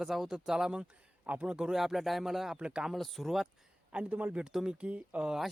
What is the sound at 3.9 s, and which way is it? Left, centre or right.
Speech, right.